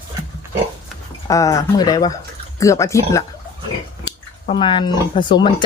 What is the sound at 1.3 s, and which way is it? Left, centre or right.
Speech, centre.